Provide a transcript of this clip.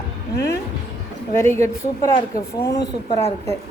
ம், very good. சூப்பராக இருக்குது. ஃபோனும் சூப்பராக இருக்குது.